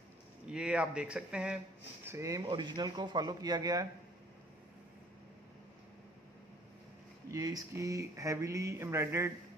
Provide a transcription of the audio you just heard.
ये आप देख सकते हैं, सेम ओरिजिनल को फॉलो किया गया है। ये इसकी हैवीली एम्ब्रॉयडर्ड।